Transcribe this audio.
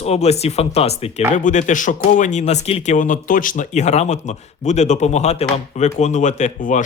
Області фантастики. Ви будете шоковані, наскільки воно точно і грамотно буде допомагати вам виконувати вашу.